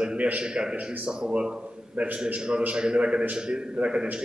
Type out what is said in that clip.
Egy mérsékelt és visszafogott becslés a gazdasági növekedést.